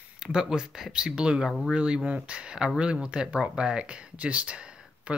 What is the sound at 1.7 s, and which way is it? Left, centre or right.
Speech, centre.